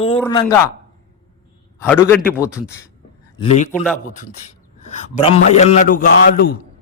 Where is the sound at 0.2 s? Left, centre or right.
Centre.